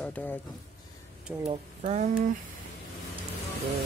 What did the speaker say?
Ada colokan.